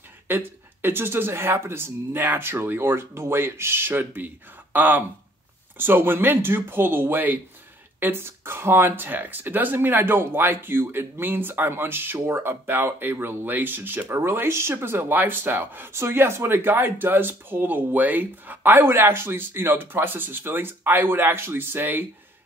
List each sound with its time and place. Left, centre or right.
0.3 s speech: right